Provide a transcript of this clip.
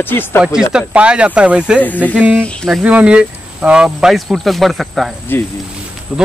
25 तक पाया जाता है वैसे, लेकिन मैक्सिमम ये 22 फुट तक बढ़ सकता है। जी जी जी। तो।